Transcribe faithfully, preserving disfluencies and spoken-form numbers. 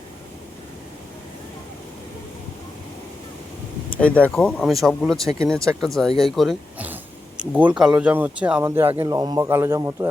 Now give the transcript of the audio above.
এই দেখো, আমি সবগুলো ছেঁকে নিয়েছি একটা জায়গায় করে। গোল কালো জাম হচ্ছে, আমাদের আগে লম্বা কালো জাম হতো।